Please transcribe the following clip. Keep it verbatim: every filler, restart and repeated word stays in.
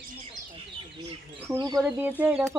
শুরু করে দিয়েছে, এই দেখো।